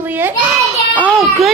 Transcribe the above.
Oh, good.